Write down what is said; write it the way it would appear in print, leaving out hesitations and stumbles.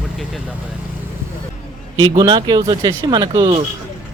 ఇప్పటికైతే వెళ్దాం పదండి. ఈ గునా కేవ్స్ వచ్చేసి మనకు.